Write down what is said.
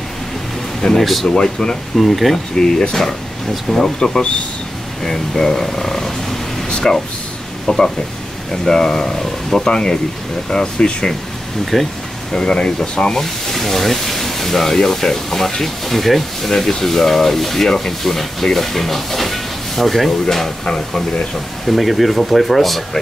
And next is the white tuna. Okay. Actually, escallops. Escallops. Octopus and scallops, hotate, and botan ebi, like a sweet shrimp. Okay. Then we're gonna use the salmon. All right. And the yellowtail hamachi. Okay. And then this is yellowfin tuna, regular tuna. Okay. So we're gonna kind of combination. You make a beautiful plate for us. On the plate.